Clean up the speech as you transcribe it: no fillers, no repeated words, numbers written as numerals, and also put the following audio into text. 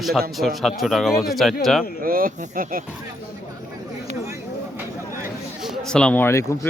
700 টাকা বলছে চারটা। আসসালামু আলাইকুম।